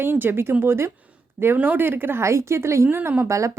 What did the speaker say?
ஜெபிக்கும்போது தேவனோடு இருக்கிற ஐக்கியத்தில் இன்னும் நம்ம.